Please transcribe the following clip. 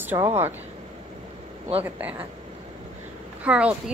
Dog. Look at that. Harl, do